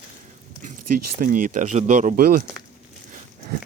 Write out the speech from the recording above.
В цій частині її теж доробили.